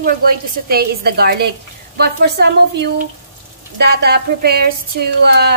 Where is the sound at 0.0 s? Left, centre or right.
Right.